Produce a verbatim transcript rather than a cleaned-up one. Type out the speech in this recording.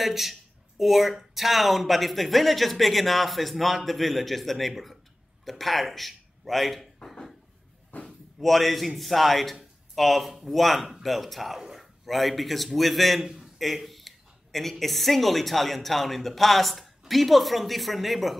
Or town, but if the village is big enough, it's not the village, it's the neighborhood, the parish, right? What is inside of one bell tower, right? Because within a, a single Italian town in the past, people from different neighborhoods.